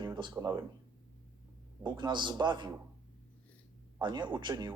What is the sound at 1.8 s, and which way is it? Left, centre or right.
Speech, centre.